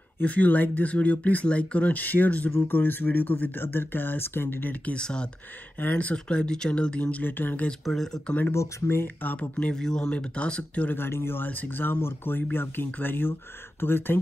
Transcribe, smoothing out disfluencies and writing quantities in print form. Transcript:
If you like this video, please like करो and share ज़रूर करो इस वीडियो को with other IELTS candidate के साथ, and subscribe the channel The Invigilator. And guys, पर कमेंट बॉक्स में आप अपने व्यू हमें बता सकते हो regarding your IELTS exam और कोई भी आपकी इंक्वायरी हो। तो guys, thank.